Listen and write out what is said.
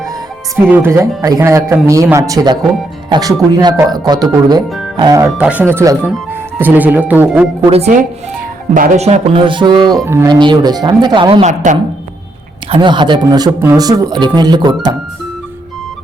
স্পিডে উঠে যায়। আর এখানে একটা মেয়ে মারছে দেখো, 120 না কত করবে। আর তার সঙ্গে ছিল একজন, একটা ছেলে ছিল, তো ও করেছে 1200 না 1500 মানে মেরে উঠেছে। আমি দেখলাম আমিও মারতাম, আমিও 1000 1500 1500 ডেফিনেটলি করতাম।